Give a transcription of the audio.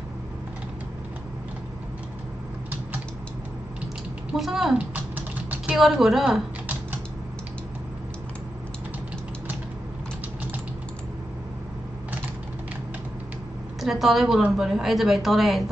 मसँग के गरेको हो र? त्यसलाई तलै बोलाउनु पर्यो। आइज भाइ, तलै आइज।